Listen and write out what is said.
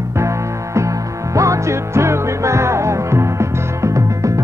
Want you to be mine.